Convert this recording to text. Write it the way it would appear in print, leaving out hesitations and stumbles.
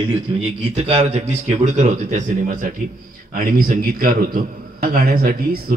होती. म्हणजे गीतकार जगदीश खेबुडकर होते त्या सिनेमासाठी आणि मी संगीतकार होतो. त्या गाण्यासाठी.